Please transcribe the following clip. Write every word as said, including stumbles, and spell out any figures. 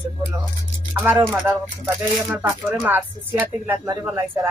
কোনো আমারও মার্ডার করছে। বাদে আমার বাপরে মারছে, সিয়াতে গিলাত মারি বলাইছে।